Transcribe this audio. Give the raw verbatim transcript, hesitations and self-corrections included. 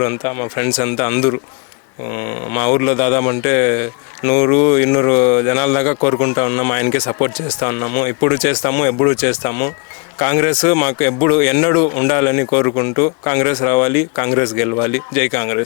అంతా మా ఫ్రెండ్స్ అంతా అందరూ ఆ, మా ఊర్లో దాదాపు అంటే నూరు ఇన్నూరు జనాల దాకా కోరుకుంటా ఉన్నాము. ఆయనకే సపోర్ట్ చేస్తూ ఉన్నాము. ఇప్పుడు చేస్తాము, ఎప్పుడు చేస్తాము. కాంగ్రెస్ మాకు ఎప్పుడు ఎన్నడూ ఉండాలని కోరుకుంటూ, కాంగ్రెస్ రావాలి, కాంగ్రెస్ గెలవాలి. జై కాంగ్రెస్.